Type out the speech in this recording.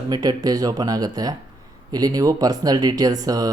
Submitted page open ಆಗುತ್ತೆ. ಇಲ್ಲಿ ನೀವು ಪರ್ಸ್ನಲ್ ಡೀಟೇಲ್ಸ್.